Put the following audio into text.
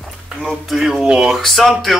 Ну ты лох. Сам ты.